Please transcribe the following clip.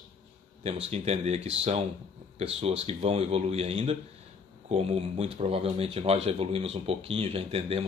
Temos que entender que são pessoas que vão evoluir ainda, como muito provavelmente nós já evoluímos um pouquinho, já entendemos.